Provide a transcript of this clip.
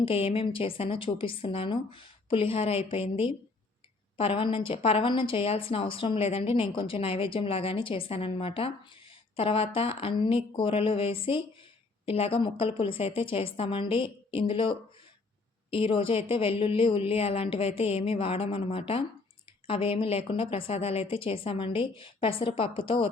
ఇంకా ఏమేమి చేశానో చూపిస్తున్నాను. పులిహోర అయిపోయింది. పరవన్నం చేయాల్సిన అవసరం లేదండి, నేను కొంచెం నైవేద్యం లాగానే చేశానన్నమాట. తర్వాత అన్ని కూరలు వేసి ఇలాగ ముక్కల పులుసు అయితే చేస్తామండి. ఇందులో ఈరోజు అయితే వెల్లుల్లి, ఉల్లి అలాంటివి అయితే ఏమీ వాడమనమాట. అవేమీ లేకుండా ప్రసాదాలు అయితే చేసామండి. పెసరపప్పుతో.